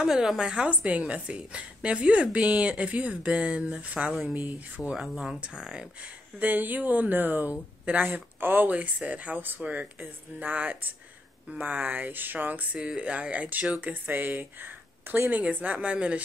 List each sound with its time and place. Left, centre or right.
0.0 s a woman's voice: centre
4.9 s speech: centre
6.4 s a woman's voice: right
12.7 s a woman's voice: centre